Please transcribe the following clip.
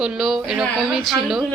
16 এরকমই ছিল।